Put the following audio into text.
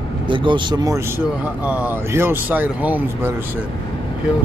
There goes some more hillside homes, better said.